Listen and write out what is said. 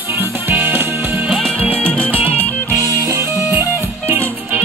(no speech)